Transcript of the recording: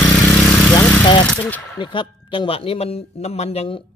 เสียงแตกเป็นนี่ครับ จังหวะนี้มันน้ำมันยัง